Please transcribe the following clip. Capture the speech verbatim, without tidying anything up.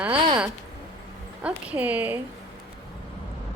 Okay.